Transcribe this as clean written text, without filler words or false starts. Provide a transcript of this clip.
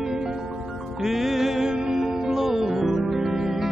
In glory.